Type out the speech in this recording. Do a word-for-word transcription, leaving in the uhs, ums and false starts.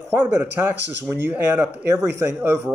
Quite a bit of taxes when you add up everything overall.